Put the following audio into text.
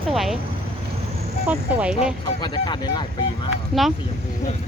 สวย โคตรสวยเลย เขาก็จะขาดได้หลายปีมาก เนอะ สีชมพู